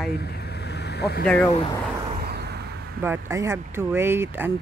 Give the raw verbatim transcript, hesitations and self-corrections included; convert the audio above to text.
Of the road. But I have to wait.